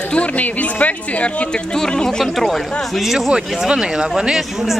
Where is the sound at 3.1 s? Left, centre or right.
Centre.